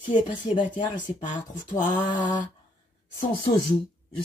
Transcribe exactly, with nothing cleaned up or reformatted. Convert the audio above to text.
S'il est pas célibataire, je sais pas, trouve-toi son sosie. Je